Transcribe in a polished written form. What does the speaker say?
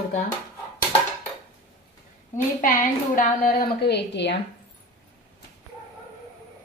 കൊടുക്കാം. ഇനി പാൻ ചൂടാവുന്നവരെ നമുക്ക് വെയിറ്റ് ചെയ്യാം.